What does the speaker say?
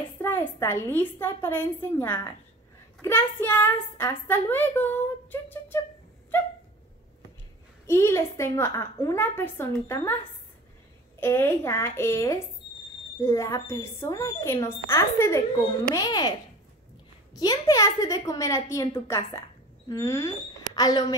Maestra está lista para enseñar. Gracias. Hasta luego. Chup, chup, chup, chup. Y les tengo a una personita más. Ella es la persona que nos hace de comer. ¿Quién te hace de comer a ti en tu casa? A lo